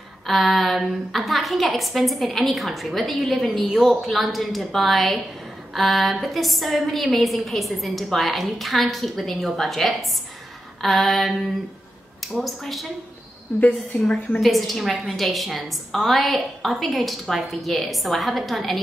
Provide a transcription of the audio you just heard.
And that can get expensive in any country, whether you live in New York, London, Dubai. But there's so many amazing places in Dubai and you can keep within your budgets. What was the question? Visiting recommendations. Visiting recommendations. I've been going to Dubai for years, so I haven't done any